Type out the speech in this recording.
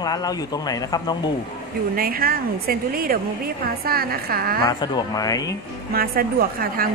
ร้านเราอยู่ตรงไหนนะครับน้องบู อยู่ในห้าง Century The Movie Plaza นะคะ มาสะดวกไหม มาสะดวกค่ะทาง